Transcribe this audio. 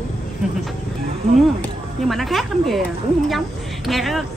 Ừ, nhưng mà nó khác lắm kìa, cũng không giống. Nghe.